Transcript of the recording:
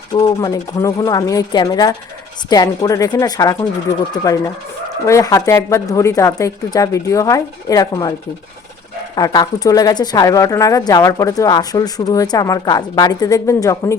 মানে ঘন ঘন আমি ওই ক্যামেরা স্ট্যান্ড করে রেখে না সারাক্ষণ ভিডিও করতে পারি না, ওই হাতে একবার ধরি তাতে একটু যা ভিডিও হয় এরকম আর কি। আর কাকু চলে গেছে 12:30 নাগাদ, যাওয়ার পরে তো আসল শুরু হয়েছে আমার কাজ। বাড়িতে দেখবেন যখনই